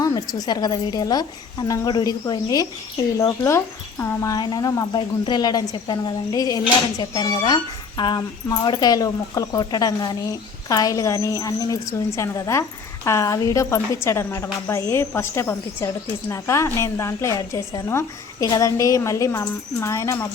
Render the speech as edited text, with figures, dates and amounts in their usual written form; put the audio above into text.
మీరు చూశారు కదా వీడియోలో, అన్నం కూడా ఉడికిపోయింది. ఈ లోపల మా ఆయనను మా అబ్బాయి గుంటూరు వెళ్ళాడని చెప్పాను కదండి, వెళ్ళారని చెప్పాను కదా. మామిడికాయలు ముక్కలు కొట్టడం కానీ కాయలు కానీ అన్నీ మీకు చూపించాను కదా. ఆ వీడియో పంపించాడు అనమాట మా అబ్బాయి, ఫస్టే పంపించాడు. తీసినాక నేను దాంట్లో యాడ్ చేశాను. ఇక కదండి, మళ్ళీ మా ఆయన మా